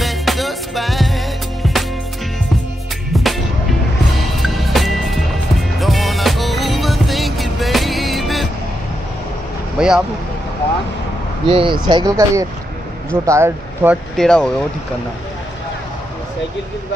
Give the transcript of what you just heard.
भैया आप ये साइकिल का ये जो टायर थोड़ा टेढ़ा हो गया वो ठीक करना। साइकिल।